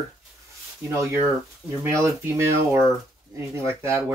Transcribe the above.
You know, your male and female or anything like that.